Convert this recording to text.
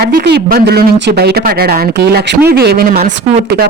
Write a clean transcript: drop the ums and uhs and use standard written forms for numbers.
ఆర్థిక ఇబ్బందుల నుంచి బయటపడడానికి లక్ష్మీదేవిని మనస్ఫూర్తిగా